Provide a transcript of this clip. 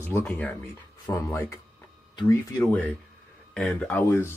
Looking at me from like 3 feet away, and I was